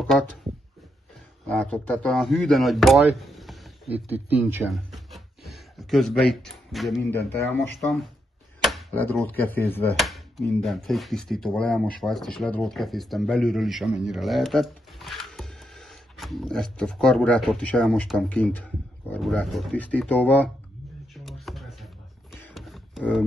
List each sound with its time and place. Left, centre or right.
1.5 s speech: centre
8.6 s speech: centre
21.1 s a sound: centre